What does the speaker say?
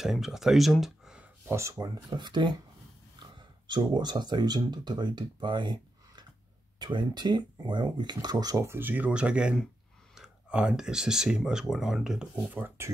Times 1,000 plus 150. So what's 1,000 divided by 20? Well, we can cross off the zeros again, and it's the same as 100 over